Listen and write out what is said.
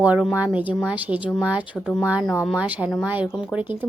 বড় মা, মেজো মা, সেজো মা, ছোটো মা, নমা, শ্যানো মা, এরকম করে কিন্তু।